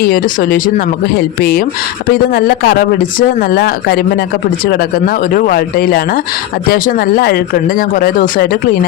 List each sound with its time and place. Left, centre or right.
0.0 s speech: left